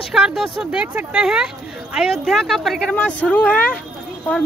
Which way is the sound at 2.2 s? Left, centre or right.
Centre.